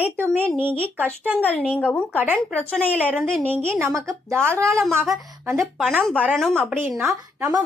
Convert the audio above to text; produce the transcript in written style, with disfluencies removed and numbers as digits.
அனைத்துமே நீங்கி கஷ்டங்கள் நீங்கவும் கடன் பிரச்சனையிலிருந்து நீங்கி நமக்கு தாராளமாக வந்து பணம் வரணும் அப்படின்னா நம்ம.